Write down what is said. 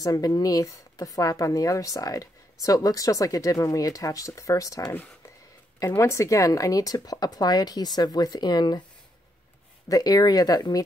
Beneath the flap on the other side. So it looks just like it did when we attached it the first time. And once again, I need to apply adhesive within the area that meets.